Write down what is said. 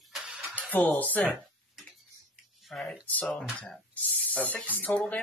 Full send. Alright, so 6 total damage.